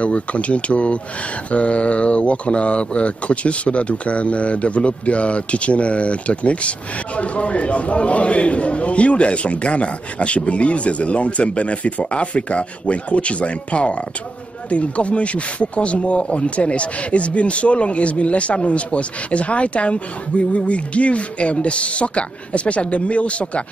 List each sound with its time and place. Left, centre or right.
0.0 s speech: left